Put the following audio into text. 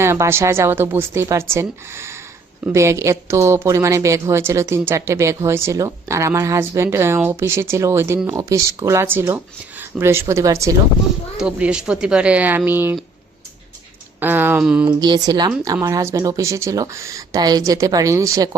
বাসায় যাওয়া তো বুঝতেই পারছেন, ব্যাগ এত পরিমাণে ব্যাগ হয়েছিল, 3-4টে ব্যাগ হয়েছিল। আর আমার হাজব্যান্ড অফিসে ছিল, ওই দিন অফিস খোলা ছিল, বৃহস্পতিবার ছিল। তো বৃহস্পতিবারে আমি গিয়েছিলাম, আমার হাজব্যান্ড অফিসে ছিল, তাই যেতে পারিনি। সে।